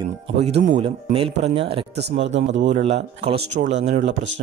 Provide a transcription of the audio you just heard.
അപ്പോൾ ഇതുമൂലം മേൽപ്പറഞ്ഞ രക്തസമ്മർദ്ദം, അതുപോലുള്ള കൊളസ്ട്രോൾ, അങ്ങനെയുള്ള പ്രശ്നങ്ങൾ.